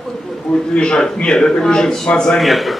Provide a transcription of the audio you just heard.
Будет лежать. Нет, это лежит в заметках.